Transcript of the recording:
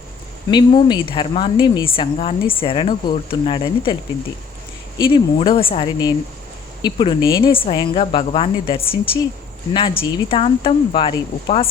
మిమ్ము, మీ ధర్మాన్ని, మీ సంఘాన్ని శరణు కోరుతున్నాడని తెలిపింది. ఇది మూడవసారి. ఇప్పుడు నేనే స్వయంగా భగవాన్ని దర్శించి నా జీవితాంతం వారి ఉపాస.